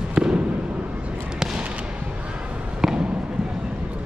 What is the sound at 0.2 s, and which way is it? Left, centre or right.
Fireworks, centre.